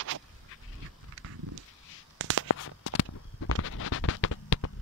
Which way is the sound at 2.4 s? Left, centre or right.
Left.